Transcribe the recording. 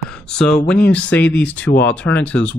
So when you say these two alternatives,